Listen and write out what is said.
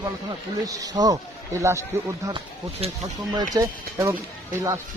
থানা পুলিশ সহ এই লাশটি উদ্ধার করতে সক্ষম হয়েছে এবং এই লাশটি।